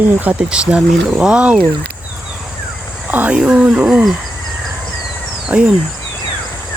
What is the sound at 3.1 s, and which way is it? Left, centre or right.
Speech, right.